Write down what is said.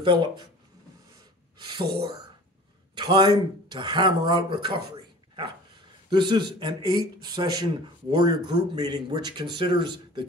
Philip. Thor. Time to hammer out recovery. This is an 8-session warrior group meeting which considers the